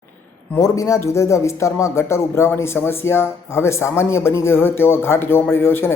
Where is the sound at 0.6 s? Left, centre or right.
Left.